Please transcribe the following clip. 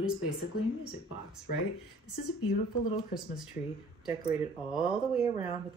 It is basically a music box, right? This is a beautiful little Christmas tree decorated all the way around with